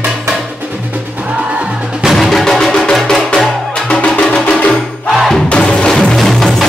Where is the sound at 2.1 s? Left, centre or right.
Centre.